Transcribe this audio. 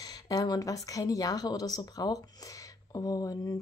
Und was keine Jahre oder so braucht. Und